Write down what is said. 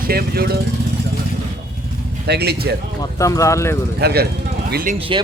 Shape చూడు, తగిలిచ్చారు. మొత్తం రాళ్ళే గురు. కాదు కాదు, బిల్డింగ్ షేప్.